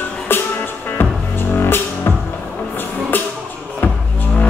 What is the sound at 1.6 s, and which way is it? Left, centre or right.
Music, left.